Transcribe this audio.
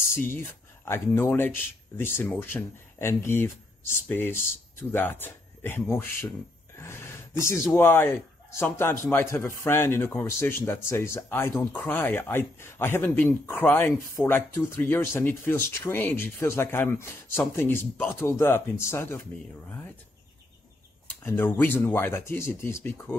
Perceive, acknowledge this emotion, and give space to that emotion. This is why sometimes you might have a friend in a conversation that says, I don't cry. I haven't been crying for like 2-3 years and it feels strange. It feels like something is bottled up inside of me, right? And the reason why that is, it is because